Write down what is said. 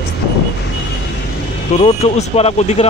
तो रोड के उस पार आपको दिख रहा।